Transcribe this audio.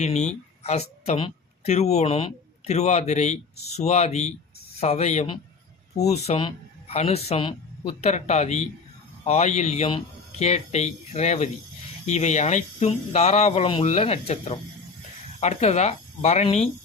ரோகிணி, அஸ்தம், திருவோணம், திருவாதிரை, சுவாதி, சதயம், பூசம், அனுசம், உத்தரட்டாதி, ஆயில்யம், கேட்டை, ரேவதி இவை அனைத்தும் தாராபலம் உள்ள நட்சத்திரம். அடுத்ததாக பரணி,